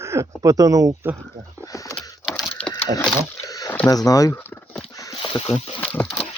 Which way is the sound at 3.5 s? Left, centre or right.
Left.